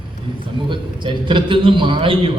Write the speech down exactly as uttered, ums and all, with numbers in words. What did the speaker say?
ഈ സമൂഹ ചരിത്രത്തിൽ നിന്ന് മായുക.